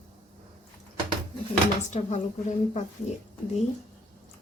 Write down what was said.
এখানে মাছটা ভালো করে আমি পাতিয়ে দিই।